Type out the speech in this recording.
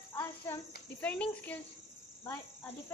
Are some defending skills by a defender.